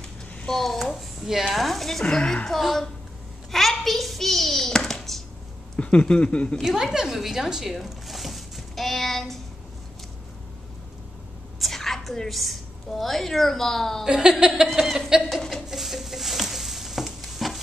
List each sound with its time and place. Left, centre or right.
0.5 s a child's voice: centre
2.0 s speech: centre
2.6 s speech: centre
3.5 s hands: centre
5.8 s speech: left
6.6 s zipper: centre
11.6 s a woman's voice: centre
14.0 s a woman's voice: centre
14.7 s chuckle: centre
15.7 s stir: centre